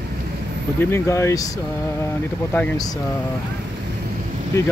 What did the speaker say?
Good evening, guys. Dito po tayo ngayon sa Big